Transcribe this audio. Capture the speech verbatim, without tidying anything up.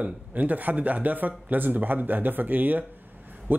انت تحدد أهدافك، لازم تبقى حدد أهدافك إيه هي.